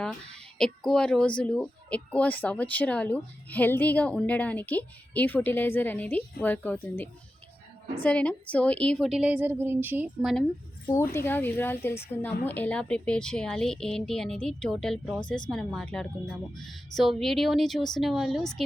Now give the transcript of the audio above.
ఎక్కువ రోజులు, ఎక్కువ సంవత్సరాలు హెల్తీగా ఉండడానికి ఈ ఫర్టిలైజర్ అనేది వర్క్ అవుతుంది. సరేనా? సో ఈ ఫర్టిలైజర్ గురించి మనం పూర్తిగా వివరాలు తెలుసుకుందాము. ఎలా ప్రిపేర్ చేయాలి, ఏంటి అనేది టోటల్ ప్రాసెస్ మనం మాట్లాడుకుందాము. సో వీడియోని చూస్తున్న వాళ్ళు స్కిప్